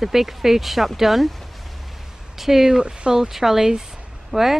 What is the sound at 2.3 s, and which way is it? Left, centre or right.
Speech, centre.